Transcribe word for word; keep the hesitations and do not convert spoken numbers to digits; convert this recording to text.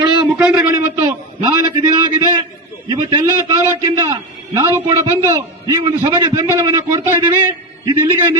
ಮುಖಂಡರುಗಳು ಇವತ್ತು ನಾಲ್ಕು ದಿನ ಆಗಿದೆ. ಇವತ್ತೆಲ್ಲ ತಾಲೂಕಿಂದ ನಾವು ಕೂಡ ಬಂದು ಈ ಒಂದು ಸಭೆಗೆ ಬೆಂಬಲವನ್ನು ಕೊಡ್ತಾ ಇದ್ದೀವಿ. ಇದು ಇಲ್ಲಿಗೆ.